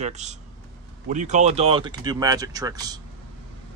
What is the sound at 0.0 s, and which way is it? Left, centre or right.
Speech, centre.